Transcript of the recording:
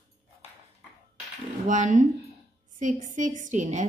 1 6 16.